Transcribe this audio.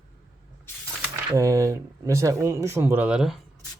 Mesela unutmuşum buraları.